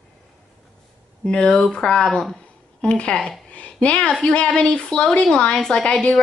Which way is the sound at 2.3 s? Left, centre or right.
Centre.